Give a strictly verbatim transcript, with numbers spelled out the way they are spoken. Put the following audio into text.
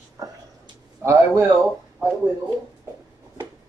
I will. I will.